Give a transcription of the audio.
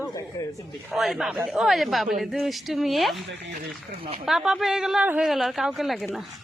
ওরে বাবলে, ওরে বাবলে, দুষ্টু মেয়ে। পাপা পেয়ে গেল আর হয়ে গেল, আর কাউকে লাগে না।